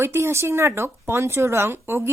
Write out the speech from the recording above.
ঐতিহাসিক নাটক পঞ্চরং।